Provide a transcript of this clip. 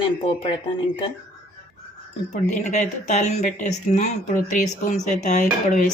నేను పోపు పెడతాను. ఇంకా ఇప్పుడు దీనికైతే తాలింపు పెట్టేస్తున్నాం. ఇప్పుడు 3 స్పూన్స్ అయితే ఆయిల్ కూడా.